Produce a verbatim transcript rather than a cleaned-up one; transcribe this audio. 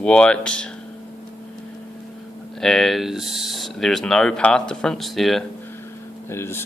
White as there is no path difference, there is.